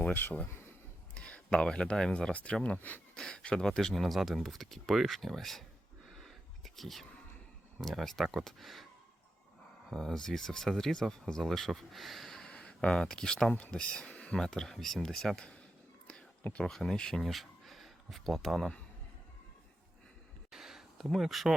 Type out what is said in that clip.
Залишили. Да, виглядає він зараз стрьомно. Ще 2 тижні назад він був такий пишний весь. Такий. Я ось так от звідси все зрізав, залишив такий штамб десь 1,80 м. Ну, трохи нижче, ніж в платана. Тому якщо